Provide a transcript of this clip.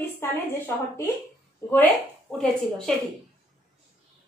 স্থানে যে শহরটি গড়ে উঠেছিল সেটি।